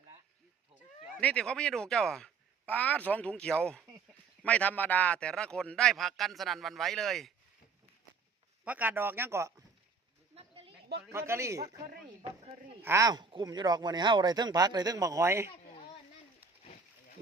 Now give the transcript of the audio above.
นี่ติของไม่ใช่ดูกเจ้าอะป้าดสองถุงเขียว ไม่ธรรมดาแต่ละคนได้ผักกันสนั่นหวั่นไหวเลยผักกาดดอกยังเกาะ มักกะลี่ บัคเคอรี่บัคเคอรี่ อ้าวคุ้มอยู่ดอกมื้อนี้เฮาได้เทั้งผักได้เทั้งบักหอย